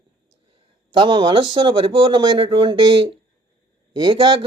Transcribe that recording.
తమ మనస్సును పరిపూర్ణమైనటువంటి ఏకాగ్ర.